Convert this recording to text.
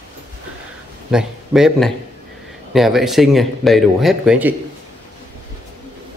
Này, bếp này, nhà vệ sinh này, đầy đủ hết quý anh chị.